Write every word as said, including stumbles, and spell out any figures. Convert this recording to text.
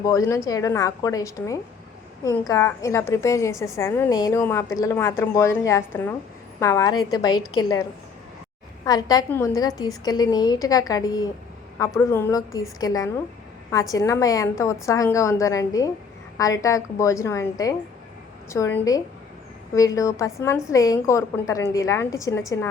భోజనం చేయడం నాకు కూడా ఇష్టమే. ఇంకా ఇలా ప్రిపేర్ చేసేసాను. నేను మా పిల్లలు మాత్రం భోజనం చేస్తున్నాం. మా వారైతే బయటికి వెళ్ళారు. అరిటాకు ముందుగా తీసుకెళ్ళి నీట్గా కడిగి అప్పుడు రూమ్లోకి తీసుకెళ్ళాను. మా చిన్నమ్మాయి ఎంత ఉత్సాహంగా ఉందోనండి అరిటాకు భోజనం అంటే. చూడండి, వీళ్ళు పసి మనసులు ఏం కోరుకుంటారండి ఇలాంటి చిన్న చిన్న.